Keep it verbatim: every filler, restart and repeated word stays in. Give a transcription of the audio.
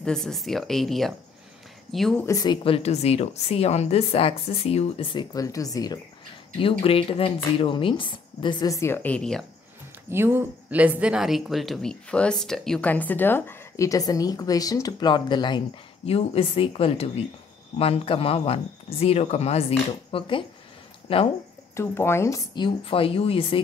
This is your area. U is equal to zero. See, on this axis U is equal to zero. U greater than zero means this is your area. U less than or equal to V. First you consider it as an equation to plot the line. U is equal to V. one comma one, zero comma zero. Okay. Now two points, U for U is